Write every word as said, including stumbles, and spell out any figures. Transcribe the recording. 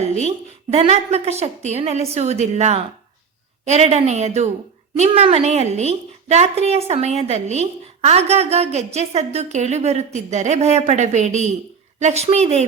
ಅಲ್ಲಿ ಧನಾತ್ಮಕ ಶಕ್ತಿಯು ನೆಲೆಸುವುದಿಲ್ಲ. ಎರಡನೆಯದು, ನಿಮ್ಮ ಮನೆಯಲ್ಲಿ ರಾತ್ರಿಯ ಸಮಯದಲ್ಲಿ ಆಗಾಗ ಗೆಜ್ಜೆ ಸದ್ದು ಕೇಳಿಬರುತ್ತಿದ್ದರೆ ಭಯಪಡಬೇಡಿ. ಲಕ್ಷ್ಮೀದೇವಿ.